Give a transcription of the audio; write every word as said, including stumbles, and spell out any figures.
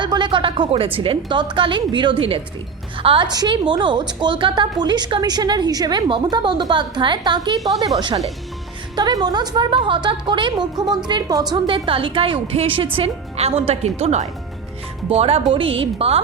বলে কটাক্ষ করেছিলেন তৎকালীন বিরোধী নেত্রী। আজ সেই মনোজ কলকাতা পুলিশ কমিশনার হিসেবে মমতা বন্দ্যোপাধ্যায় তাকেই পদে বসালেন। তবে মনোজ ভার্মা হঠাৎ করেই মুখ্যমন্ত্রীর পছন্দের তালিকায় উঠে এসেছেন এমনটা কিন্তু নয়। বরাবরই বাম।